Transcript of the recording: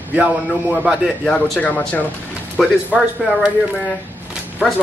If y'all want to know more about that, y'all go check out my channel. But this first pair right here, man, first of